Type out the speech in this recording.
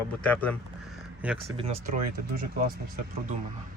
Або теплим, як собі настроїти. Дуже класно все продумано.